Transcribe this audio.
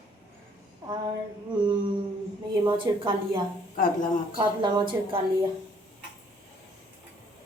আর ইয়ে মাছের কালিয়া, কাতলা মাছ। কাতলা মাছের কালিয়া।